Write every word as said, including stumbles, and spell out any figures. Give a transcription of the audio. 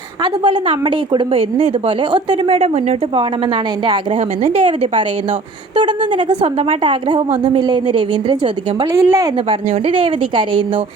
അതുപോലെ നമ്മുടെ ഈ കുടുംബം എന്നും ഇതുപോലെ ഒത്തൊരുമയോടെ മുന്നോട്ട് പോകണമെന്നാണ് എന്റെ ആഗ്രഹമെന്നും രേവതി പറയുന്നു. തുടർന്ന് നിനക്ക് സ്വന്തമായിട്ട് ആഗ്രഹമൊന്നുമില്ലേ എന്ന് രവീന്ദ്രൻ ചോദിക്കുമ്പോൾ ഇല്ല എന്ന് പറഞ്ഞുകൊണ്ട് രേവതി കരയുന്നു.